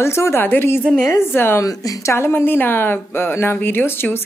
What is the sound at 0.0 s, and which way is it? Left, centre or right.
Speech, left.